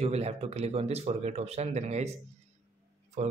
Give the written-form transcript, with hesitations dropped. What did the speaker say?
You will have to click on this forget option. Then guys,